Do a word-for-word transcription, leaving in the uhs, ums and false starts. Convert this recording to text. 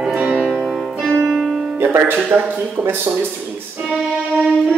E a partir daqui começa o som de strings.